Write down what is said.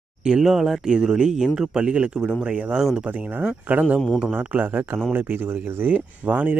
Yellow alert எதிரொலி, இன்று பள்ளிகளுக்கு விடுமுறை. அதாவது வந்து பார்த்தீங்கன்னா கடந்த 3 நாட்களாக கனமழை பெய்து வருகிறது. வானிலை.